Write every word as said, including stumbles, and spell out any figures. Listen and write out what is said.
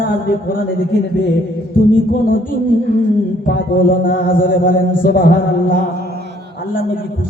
আসবে, কোরআনে লিখে নেবে, তুমি কোনোদিন পাগল না। জোরে বলেন সুবহানাল্লাহ। আল্লাহ নবী খুশি।